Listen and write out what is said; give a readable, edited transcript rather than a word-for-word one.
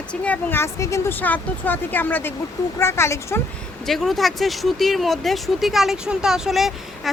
এবং আজকে কিন্তু সার্থ ছোঁয়া থেকে আমরা দেখব টুকরা কালেকশন, যেগুলো থাকছে সুতির মধ্যে। সুতি কালেকশন তো আসলে